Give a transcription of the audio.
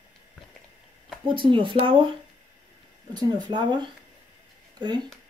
Put in your flour. Put in your flour. Okay.